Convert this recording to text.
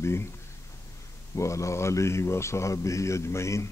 وعلى آله وصحبه أجمعين.